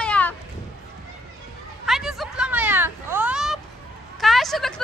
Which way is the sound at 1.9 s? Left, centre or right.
Centre.